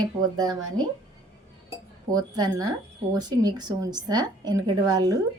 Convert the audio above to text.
పోద్దామని పోతున్నా. పోసి మీకు చూపిస్తా. వెనకటి వాళ్ళు.